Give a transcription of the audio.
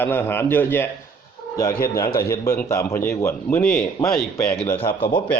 อาหารเยอะแยะ อยากเฮ็ดหยังก็เฮ็ดเบิ่งตามพ่อใหญ่อ้วนมื้อนี้มาอีกแปลกอีกแล้วครับก็บ่แปลก